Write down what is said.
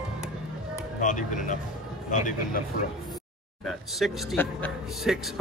Not even enough. Not even enough for a bet. 6,600.